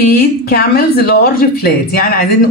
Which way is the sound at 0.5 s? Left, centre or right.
Left.